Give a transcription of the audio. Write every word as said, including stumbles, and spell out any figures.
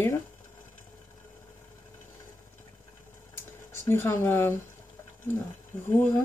Dus nu gaan we nou, roeren.